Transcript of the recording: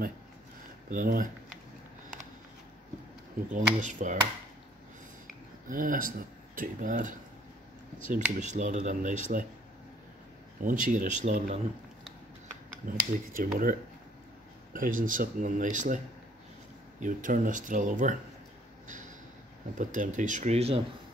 But anyway, we've gone this far. It's not too bad. It seems to be slotted in nicely. Once you get it slotted in, and hopefully get your motor housing sitting in nicely, you would turn this drill over and put them two screws on.